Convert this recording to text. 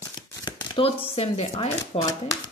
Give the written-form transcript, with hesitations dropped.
Tot semn de aer, poate.